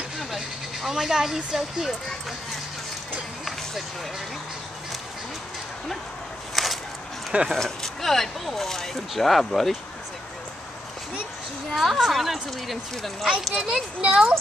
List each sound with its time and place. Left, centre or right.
0.8 s speech: centre
6.5 s a sound: centre
7.5 s speech: centre
11.7 s speech: centre
14.0 s speech: right